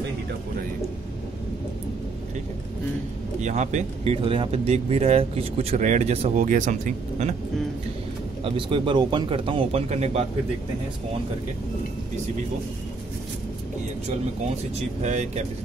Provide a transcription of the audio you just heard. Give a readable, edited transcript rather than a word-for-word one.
Heat up हो रहा है, ठीक है। यहाँ पे हीट हो रहा है, यहाँ पे देख भी रहा है कुछ कुछ रेड जैसा हो गया समथिंग, है ना। अब इसको एक बार ओपन करता हूँ, ओपन करने के बाद फिर देखते हैं इसको ऑन करके पीसीबी को कि एक्चुअल में कौन सी चिप है, कैपेसिटी।